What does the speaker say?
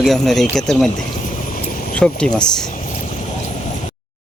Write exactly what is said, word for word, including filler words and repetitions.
আপনার এই ক্ষেতের মধ্যে সবটি মাছ।